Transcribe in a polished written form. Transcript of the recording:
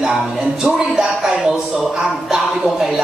Namin. And during that time also, ang dami kong kailangan.